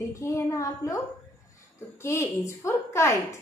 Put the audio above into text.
देखे हैं ना आप लोग? तो K is for kite.